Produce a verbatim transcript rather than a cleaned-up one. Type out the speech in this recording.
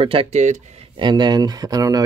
Protected. And then, I don't know,